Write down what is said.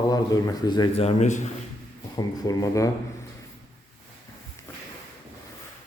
Hörmətli izləyicilərimiz, baxın bu formada.